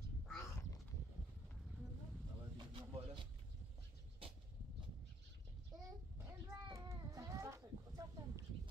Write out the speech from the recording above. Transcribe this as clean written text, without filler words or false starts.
اول بیرون بالا.